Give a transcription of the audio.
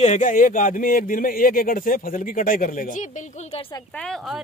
ये है क्या एक आदमी एक दिन में 1 एकड़ से फसल की कटाई कर लेगा? जी बिल्कुल कर सकता है। और।